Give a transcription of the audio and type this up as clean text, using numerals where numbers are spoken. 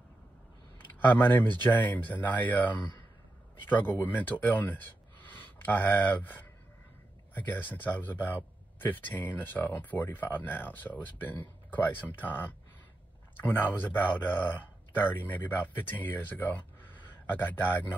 Hi, my name is James, and I struggle with mental illness. I have, I guess, since I was about 15 or so. I'm 45 now, so it's been quite some time. When I was about 30, maybe about 15 years ago, I got diagnosed.